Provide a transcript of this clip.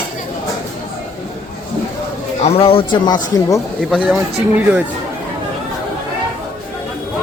আমরা হচ্ছে মাছ কিনবো। এই পাশে যেমন চিংড়ি রয়েছে।